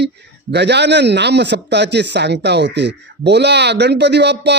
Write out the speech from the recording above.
गजानन नाम सप्ताहाची सांगता होते. बोला गणपती बाप्पा.